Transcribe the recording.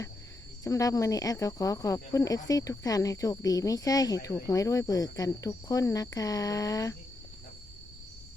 สำหรับมื้อนี้แอดก็ขอขอบคุณ FC ทุกท่านให้โชคดีไม่ใช่ให้ถูกหวยรวยเบอร์กันทุกคนนะคะ